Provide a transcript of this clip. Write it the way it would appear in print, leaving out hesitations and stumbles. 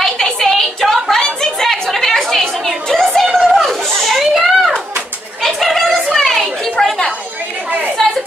They say, don't run in zigzags when a bear's chasing you. Do the same with a roach. There you go. It's gonna go this way. Keep running that way. Size of